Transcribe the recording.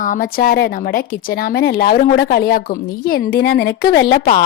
ആമച്ചാരെ നമ്മുടെ കിച്ചനാമനെ എല്ലാവരും കൂടെ കളിയാക്കും, നീ എന്തിനാ, നിനക്ക് വല്ല